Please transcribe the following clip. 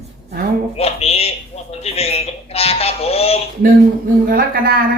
เอา งวดนี้งวดวันที่ 1 กรกฎาคมครับผม 1 กรกฎานะ